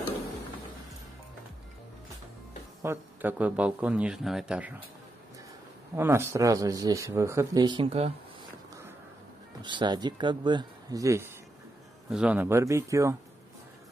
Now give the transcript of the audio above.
Вот такой балкон нижнего этажа. У нас сразу здесь выход, лесенка, в садик как бы. Здесь зона барбекю.